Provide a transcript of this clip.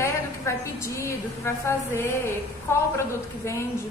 Do que vai pedir, do que vai fazer, qual o produto que vende.